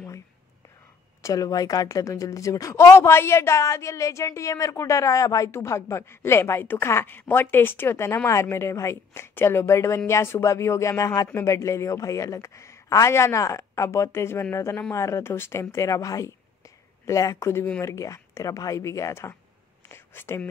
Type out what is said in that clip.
भाई। चलो भाई काट लेता हूँ जल्दी से। ओ भाई ये डरा दिया लेजेंड, ये मेरे को डराया भाई। तू भाग भाग ले भाई, तू खा, बहुत टेस्टी होता है ना मार मेरे भाई। चलो बेड बन गया, सुबह भी हो गया, मैं हाथ में बेड ले लिया भाई अलग। आ जाना, अब बहुत तेज बन रहा था ना, मार रहा था उस टाइम तेरा भाई। ले खुद भी मर गया, तेरा भाई भी गया था उस टाइम।